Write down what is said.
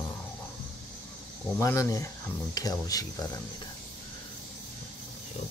5만원에 한번 캐어보시기 바랍니다.